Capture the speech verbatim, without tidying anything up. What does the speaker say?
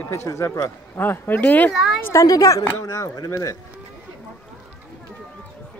Picture of the zebra. Ah, ready? Stand ga. I'm gonna go now in a minute.